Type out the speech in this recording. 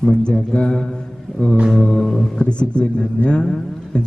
Menjaga kedisiplinannya dan.